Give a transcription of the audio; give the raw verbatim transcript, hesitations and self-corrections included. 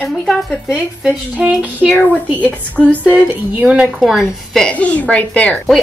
And we got the big fish tank here with the exclusive unicorn fish right there. We